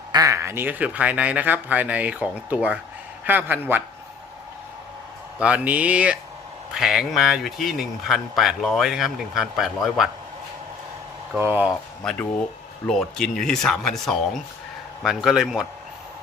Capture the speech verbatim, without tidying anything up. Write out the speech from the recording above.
อ่าอันนี้ก็คือภายในนะครับ ภายในของตัว ห้าพัน วัตต์ ตอนนี้แผงมาอยู่ที่ พันแปดร้อย นะครับ พันแปดร้อย วัตต์ ก็มาดูโหลดกินอยู่ที่ สามพันสองร้อย มันก็เลยหมด